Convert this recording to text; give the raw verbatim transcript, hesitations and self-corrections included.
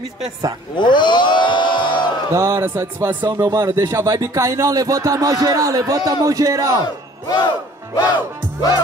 Me expressar. Da hora, satisfação, meu mano. Deixa a vibe cair não, levanta a mão geral, levanta a mão geral.